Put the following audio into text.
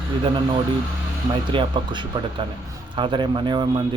ಇದನ್ನು ನೋಡಿ ಮೈತ್ರಿ ಅಪ್ಪ ಖುಷಿ ಪಡುತ್ತಾನೆ. ಆದರೆ ಮನೆಯ ಮಂದಿ.